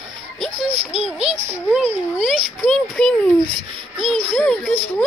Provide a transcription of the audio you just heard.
This is one of the worst planned premieres. These are just.